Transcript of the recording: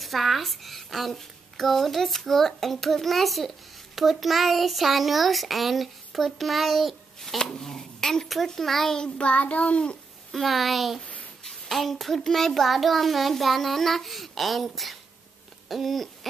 Fast and go to school and put my sandals and put my bottle on my banana and.